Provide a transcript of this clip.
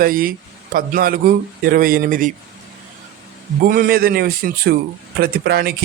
14:28. భూమి మీద నివసించు ప్రతి ప్రాణికి.